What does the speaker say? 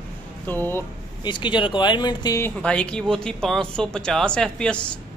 तो इसकी जो रिक्वायरमेंट थी भाई की वो थी 550 FPS।